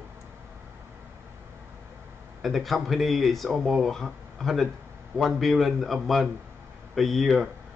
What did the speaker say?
And the company is almost 101 billion a month, a year.